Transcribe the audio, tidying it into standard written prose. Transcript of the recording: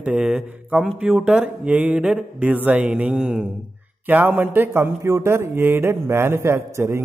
అంటే computer aided designing, cam అంటే computer aided manufacturing.